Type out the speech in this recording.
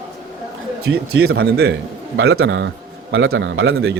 뒤에서 봤는데 말랐잖아. 말랐잖아. 말랐는데 이게.